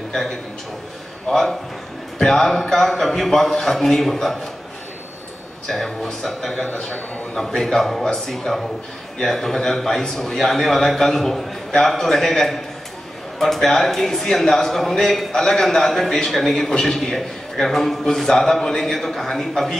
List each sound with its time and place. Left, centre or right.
0.1 s a man's voice: centre
5.9 s a man's voice: centre
6.7 s a man's voice: left
7.5 s a man's voice: centre